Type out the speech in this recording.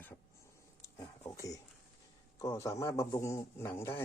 นะครับ โอเค ก็สามารถบำรุงหนังได้